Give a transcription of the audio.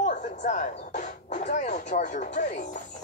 Morphin time! Dino Charger ready!